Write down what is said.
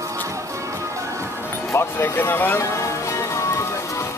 Bak streken, Erlend.